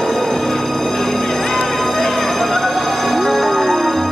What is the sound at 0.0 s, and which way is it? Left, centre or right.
Music, centre.